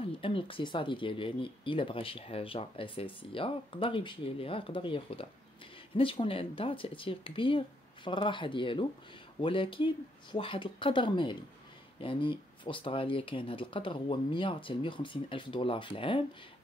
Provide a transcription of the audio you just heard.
الأمن الاقتصادي ديالو، يعني الا بغى شي حاجة أساسية يقدر يمشي ليها، يقدر ياخذها. هنا تكون عندها تأثير كبير في الراحة ديالو، ولكن في واحد القدر مالي. يعني في استراليا كان هذا القدر هو 100 حتى 150 الف دولار في العام.